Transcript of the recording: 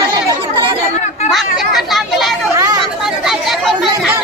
మాకు టికెట్లు అందలేదు. కొంతమందికి అయితే కొంతమందికి.